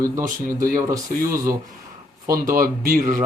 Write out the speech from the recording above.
Відношенню до Євросоюзу фондова біржа.